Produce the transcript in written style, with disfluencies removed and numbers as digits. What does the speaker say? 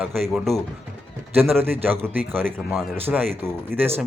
ಕೈಗೊಂಡು ಜನರಲ್ಲಿ ಜಾಗೃತಿ ಕಾರ್ಯಕ್ರಮ ನಡೆಸಲಾಯಿತು. ಇದೇ ಸಮಯ.